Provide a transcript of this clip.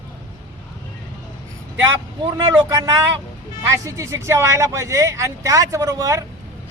त्या पूर्ण लोकांना फाशीची शिक्षा व्हायला पाहिजे आणि त्याचबरोबर.